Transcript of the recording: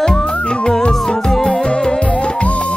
ඉවසුවේ.